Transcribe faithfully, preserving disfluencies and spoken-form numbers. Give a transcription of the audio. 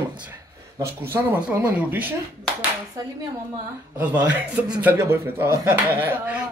Nashukuru sana manze, lazima nirudishe. Sawa, salimia mama. Lazima salimia boyfriend. Sawa.